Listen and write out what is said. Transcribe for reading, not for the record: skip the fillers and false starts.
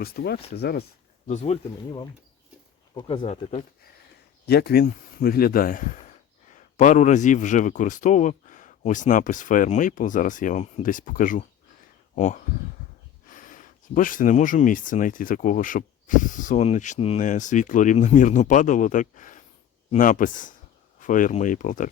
Користувався. Зараз дозвольте мені вам показати, так, як він виглядає. Пару разів вже використовував. Ось напис Fire Maple. Зараз я вам десь покажу. О. Бачите, не можу місце знайти такого, щоб сонячне світло рівномірно падало, так? Напис Fire Maple, так.